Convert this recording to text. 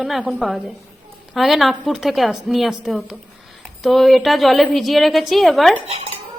না, এখন পাওয়া যায়। আগে নাগপুর থেকে নিয়ে আসতে হতো। তো এটা জলে ভিজিয়ে রেখেছি, এবার।